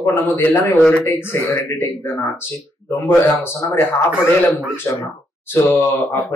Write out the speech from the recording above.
பண்ணும்போது எல்லாமே ஒரு டேக் ரெண்டு டேக் தானே ஆச்சு. ரொம்ப அவங்க சொன்ன மாதிரி ஹாஃப் டேல முடிச்சோம்னா. ஸோ அப்ப.